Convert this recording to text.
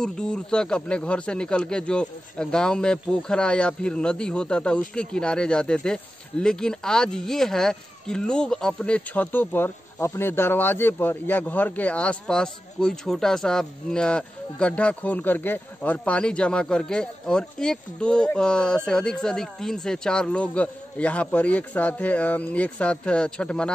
दूर दूर तक अपने घर से निकल के जो गांव में पोखरा या फिर नदी होता था उसके किनारे जाते थे। लेकिन आज ये है कि लोग अपने छतों पर, अपने दरवाजे पर या घर के आसपास कोई छोटा सा गड्ढा खोन करके और पानी जमा करके और एक दो से अधिक से अधिक 3 से 4 लोग यहाँ पर एक साथ छठ मना।